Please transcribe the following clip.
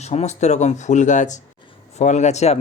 সমস্ত রকম ফুল গাছ, ফল গাছে।